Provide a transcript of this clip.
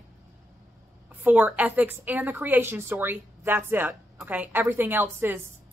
For ethics and the creation story, that's it, okay? Everything else is